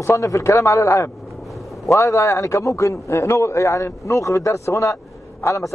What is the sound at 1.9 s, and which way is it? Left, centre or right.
A man's voice, left.